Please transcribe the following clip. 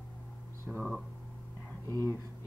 So if